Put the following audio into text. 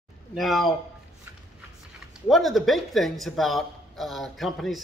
Now, one of the big things about companies